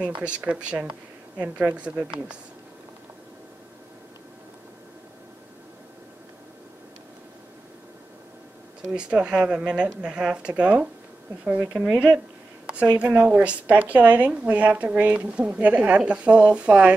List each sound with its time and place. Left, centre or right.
0.2 s speech: centre
8.9 s speech: centre